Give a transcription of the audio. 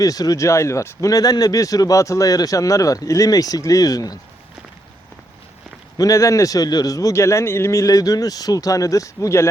Bir sürü cahil var. Bu nedenle bir sürü batılla yarışanlar var. İlim eksikliği yüzünden. Bu nedenle söylüyoruz. Bu gelen ilmi ledünün sultanıdır. Bu gelen